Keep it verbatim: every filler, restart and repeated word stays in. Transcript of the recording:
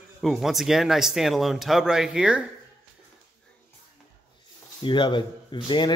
Ooh, once again, nice standalone tub right here. You have a vanity.